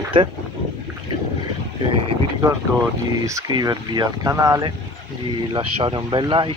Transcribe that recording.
Vi ricordo di iscrivervi al canale, di lasciare un bel like.